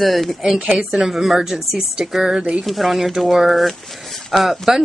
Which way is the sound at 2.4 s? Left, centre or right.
Centre.